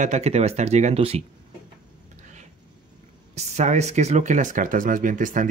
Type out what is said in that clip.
Plata que te va a estar llegando, sí. ¿Sabes qué es lo que las cartas más bien te están